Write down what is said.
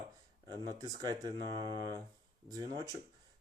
Натискайте на дзвіночок.